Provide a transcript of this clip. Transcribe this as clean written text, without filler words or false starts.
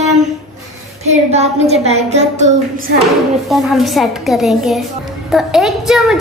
फिर बाद में जब आएगा तो सारे बर्तन हम सेट करेंगे। तो एक जो।